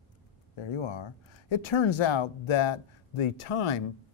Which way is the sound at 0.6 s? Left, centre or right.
Left.